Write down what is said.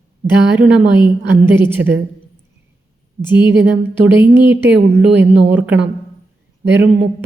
ദാരുണമായി അന്തരിച്ചത്. ജീവിതം തുടങ്ങിയിട്ടേ ഉള്ളൂ എന്നോർക്കണം. വെറും